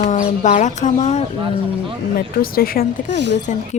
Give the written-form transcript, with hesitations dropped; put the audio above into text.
বারাখামা metro station থেকে অগ্রসেন কি।